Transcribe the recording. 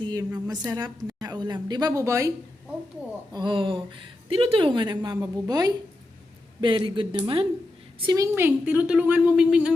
Ng masarap na ulam. Di ba, Buboy? Opo. Oh, tinutulungan ang mama, Buboy. Very good naman. Si Mingming, tinutulungan mo, Mingming, ang